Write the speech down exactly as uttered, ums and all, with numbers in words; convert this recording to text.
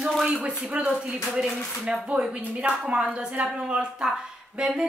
Noi questi prodotti li proveremo insieme a voi, quindi mi raccomando, se è la prima volta benvenuti.